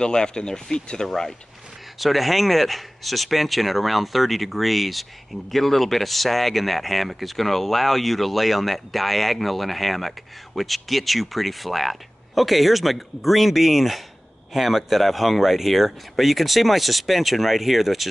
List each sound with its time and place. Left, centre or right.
0.0 s speech: centre
1.0 s speech: centre